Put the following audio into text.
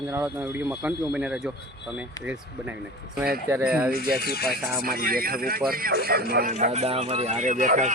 તમે વિડીયોમાં કન્ટિન્યુ બને રહેજો, તમે રીલ્સ બનાવી નાખીએ. અમે અત્યારે આવી ગયા છીએ પાછા અમારી બેઠક ઉપર અને દાદા અમારી હારે બેઠા.